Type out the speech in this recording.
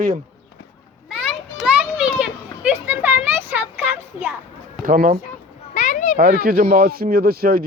Ben Blackpink'im. Üstüm pembe, şapkam siyah. Tamam. Ben de Herkese masum ya da şey.